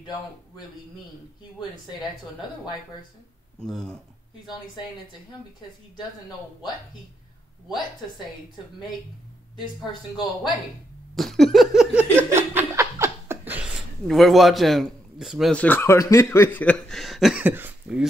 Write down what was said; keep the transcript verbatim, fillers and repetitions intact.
Don't really mean. He wouldn't say that to another white person. No. He's only saying it to him because he doesn't know what he what to say to make this person go away. We're watching Spencer Cornelia. You